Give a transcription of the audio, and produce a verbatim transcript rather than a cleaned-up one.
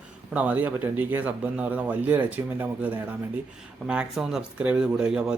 കൂടെ മതി. അപ്പോൾ twenty K sub എന്ന് പറയുന്ന വലിയൊരു അച്ചീവ്മെൻറ്റ് നമുക്ക് നേടാൻ വേണ്ടി അപ്പോൾ മാക്സിമം സബ്സ്ക്രൈബ് ചെയ്ത് കൂടെ വയ്ക്കുക. അപ്പോൾ.